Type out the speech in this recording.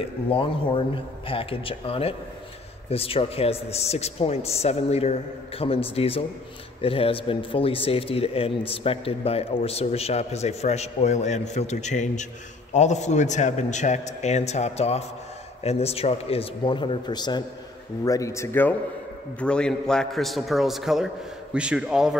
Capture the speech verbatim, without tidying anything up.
Longhorn package on it. This truck has the six point seven liter Cummins diesel. It has been fully safetied and inspected by our service shop, has a fresh oil and filter change. All the fluids have been checked and topped off, and this truck is one hundred percent ready to go. Brilliant black crystal pearls color. We shoot all of our